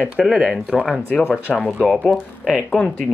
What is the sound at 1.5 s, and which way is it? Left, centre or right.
Speech, centre.